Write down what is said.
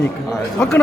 화끈.